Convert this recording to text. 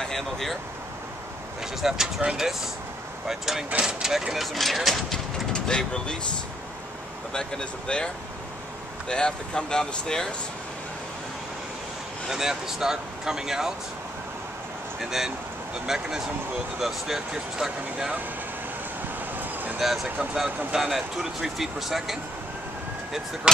Handle here. They just have to turn this. By turning this mechanism here, they release the mechanism there. They have to come down the stairs. Then they have to start coming out. And then the staircase will start coming down. And as it comes down, it comes down at 2 to 3 feet per second. Hits the ground.